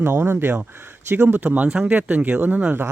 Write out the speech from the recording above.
나오는데요. 지금부터 만상됐던 게 어느 날 다.